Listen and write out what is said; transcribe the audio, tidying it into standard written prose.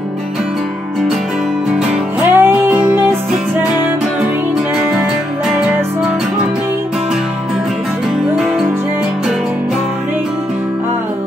Hey, Mr. Tambourine Man, play a song for me. In the jingle jangle morning, I'll